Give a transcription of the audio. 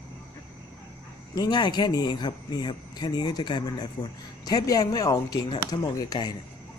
ง่ายๆแค่นี้เองครับ นี่ครับ แค่นี้ก็จะกลายเป็น iPhone แทบแยกไม่ออกจริงครับถ้ามองไกลๆเนี่ย